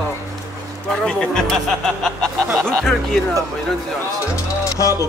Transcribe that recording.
빨아먹으러 흡혈귀나 뭐 이런 줄 알았어요?